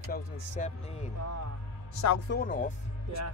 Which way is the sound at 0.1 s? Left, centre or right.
Centre.